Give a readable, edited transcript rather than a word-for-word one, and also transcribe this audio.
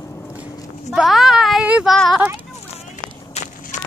Bye, Ava. By the way,